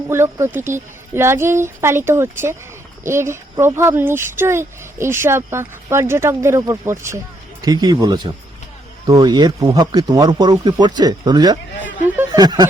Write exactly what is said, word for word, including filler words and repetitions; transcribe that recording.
গুলো প্রতিটি লজেই পালিত হচ্ছে। এর প্রভাব নিশ্চয়ই এইসব পর্যটকদের ওপর পড়ছে। ঠিকই বলেছ। তো এর প্রভাব কি তোমার উপরেও কি পড়ছে, তনুজা?